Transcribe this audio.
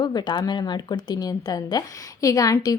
But ಆಮೇಲೆ ಮಾಡಿಕೊಡ್ತೀನಿ ಅಂತ ಅಂದೆ. ಈಗ ಆಂಟಿ.